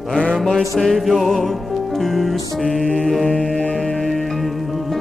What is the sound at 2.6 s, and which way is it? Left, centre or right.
Mantra, left.